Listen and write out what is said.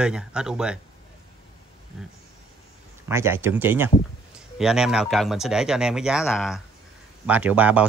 Nha, SUB. Máy chạy chuẩn chỉ nha. Thì anh em nào cần mình sẽ để cho anh em cái giá là 3,3 triệu bao.